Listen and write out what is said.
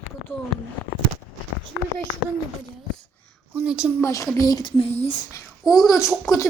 Kötü oldu. Şimdi de şuradan yapacağız. Onun için başka bir yere gitmeliyiz. Orada çok kötü.